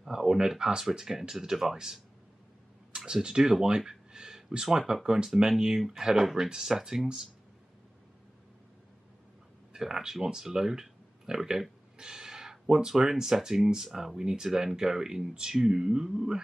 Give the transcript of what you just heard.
or know the password to get into the device. So to do the wipe, we swipe up, go into the menu, head over into settings. If it actually wants to load, there we go. Once we're in settings, we need to then go into